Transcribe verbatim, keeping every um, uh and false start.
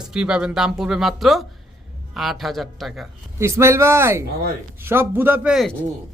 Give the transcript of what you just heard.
Free পাবেন, দাম পড়বে মাত্র আট হাজার টাকা। ইসমাইল ভাই, হ্যাঁ ভাই। সব বুদাপেস্ট। হুম।